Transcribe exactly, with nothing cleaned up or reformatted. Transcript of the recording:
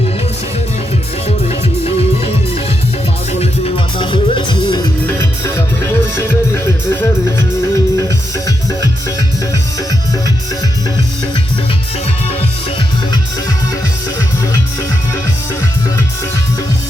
মুর্শিদেরই প্রেমে পড়েছি, পাগল দিওয়ানা হয়েছি, আমি মুর্শিদেরই প্রেমে পড়েছি।